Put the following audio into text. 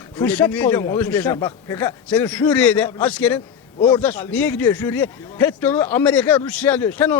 Fırsat kolluyor. Konuşmayacaksın. Bak PK, senin Suriye'de askerin orada niye gidiyor Suriye? Petrolü Amerika, Rusya alıyor. Sen